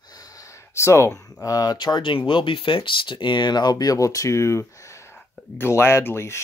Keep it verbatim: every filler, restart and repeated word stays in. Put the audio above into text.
So, uh, charging will be fixed, and I'll be able to gladly